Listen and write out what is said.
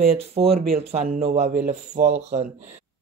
Wij het voorbeeld van Noah willen volgen.